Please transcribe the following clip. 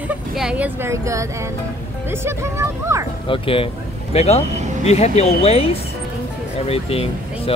Yeah, he is very good and we should hang out more. Okay. Mega, be happy always. Thank you. Everything. Thank.